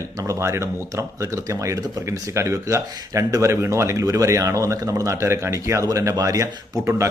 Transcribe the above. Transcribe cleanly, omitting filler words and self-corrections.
നമ്മുടെ ഭാര്യയുടെ മൂത്രം അത് കൃത്യമായി എടുത്ത് പ്രഗ്നൻസി കാർഡ് വെക്കുക. 2 വരെ വീണോ അല്ലെങ്കിൽ 1 വരെയാണോ എന്നൊക്കെ നമ്മൾ നാട്ടുകാരെ കാണിക്കുക. അതുപോലെ തന്നെ ഭാര്യ പുട്ടുണ്ടാക്കുന്ന.